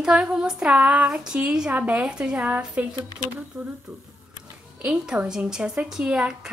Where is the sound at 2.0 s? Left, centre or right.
Centre.